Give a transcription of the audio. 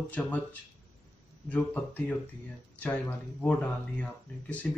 चम्मच जो पत्ती होती है चाय वाली, वो डालनी है आपने। किसी भी।